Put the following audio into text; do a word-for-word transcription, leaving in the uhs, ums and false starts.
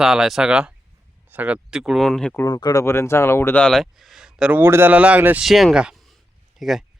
आलाय सगळा सगळा तिकडून इकडून कडपर्यंत चांगला उडीद आलाय. तर उडदाला लागल्या शेंगा, ठीक आहे.